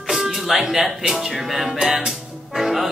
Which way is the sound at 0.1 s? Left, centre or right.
Centre.